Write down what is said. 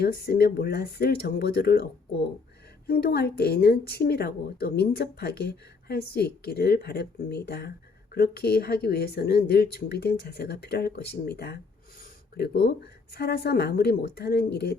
아니었으면 몰랐을 정보들을 얻고 행동할 때에는 치밀하고 또 민첩하게 할 수 있기를 바라봅니다. 그렇게 하기 위해서는 늘 준비된 자세가 필요할 것입니다. 그리고 살아서 마무리 못하는 일에